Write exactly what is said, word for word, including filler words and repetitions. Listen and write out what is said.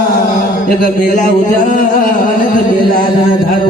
એક મેલા ઉજા બેલા ધારો.